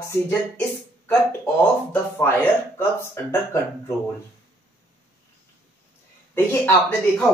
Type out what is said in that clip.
Oxygen is cut off, the fire comes under control. देखिए आपने देखा।